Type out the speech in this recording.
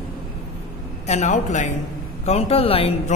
An outline contour line.